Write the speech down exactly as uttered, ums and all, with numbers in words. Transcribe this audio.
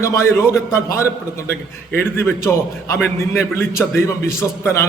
രോഗത്താൽ ഭാരപ്പെടുന്നുണ്ടെങ്കിൽ എഴുതി വെച്ചോ, ആമേൻ, നിന്നെ വിളിച്ച ദൈവം വിശ്വസ്തനാണ്.